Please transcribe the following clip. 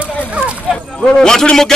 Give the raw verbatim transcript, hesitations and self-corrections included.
Wano tuli mu.